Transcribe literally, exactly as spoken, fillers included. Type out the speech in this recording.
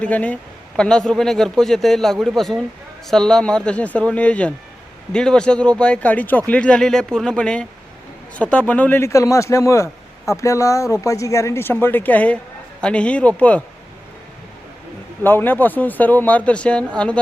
ठिकाणी पन्नास रुपयाने घरपोच येते. लागवडीपासून सल्ला, मार्गदर्शन, सर्व नियोजन. दीड वर्षाचं रोप आहे. काडी चॉकलेट झालेली आहे पूर्णपणे. स्वतः बनवलेली कलमं असल्यामुळं आपल्याला रोपाची गॅरंटी शंभर टक्के आहे आणि ही रोपं लावण्यापासून सर्व मार्गदर्शन, अनुदान.